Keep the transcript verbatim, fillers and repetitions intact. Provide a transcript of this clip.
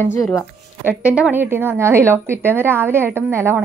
രൂപ. എട്ടിന്റെ പണി കിട്ടിയെന്ന് പറഞ്ഞാൽ മതിയല്ലോ. പിറ്റേന്ന് രാവിലെ ആയിട്ടും നില.